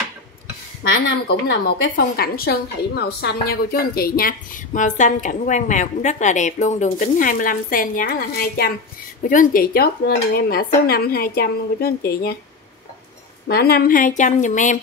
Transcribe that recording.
Mã 5 cũng là một cái phong cảnh sơn thủy màu xanh nha cô chú anh chị nha. Màu xanh cảnh quan màu cũng rất là đẹp luôn, đường kính 25 cm, giá là 200. Cô chú anh chị chốt lên giùm em mã số 5 200 cô chú anh chị nha. Mã 5 200 giùm em.